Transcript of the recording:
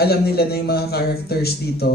Alam nila na yung mga characters dito.